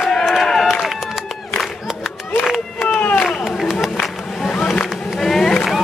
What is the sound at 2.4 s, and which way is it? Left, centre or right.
Run, centre.